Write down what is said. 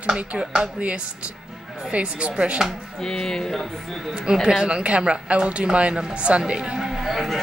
To make your ugliest face expression. Yeah. And put it on camera. I will do mine on Sunday.